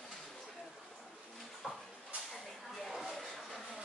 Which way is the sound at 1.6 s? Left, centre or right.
Centre.